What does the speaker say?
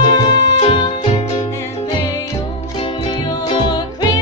And may all your